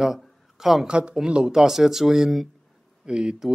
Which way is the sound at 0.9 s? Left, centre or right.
Centre.